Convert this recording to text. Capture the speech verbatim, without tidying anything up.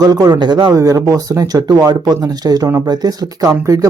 కూడా ఉంటాయి కదా, అవి విరబోస్తున్నాయి. చెట్టు వాడిపోతున్న స్టేజ్ లో ఉన్నప్పుడు అయితే అసలు కంప్లీట్ గా.